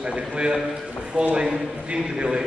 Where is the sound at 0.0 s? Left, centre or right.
Right.